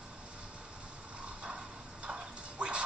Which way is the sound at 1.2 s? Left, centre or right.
Right.